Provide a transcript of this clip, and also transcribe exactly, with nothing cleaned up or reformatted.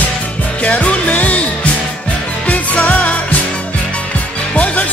Quero nem pensar, pois já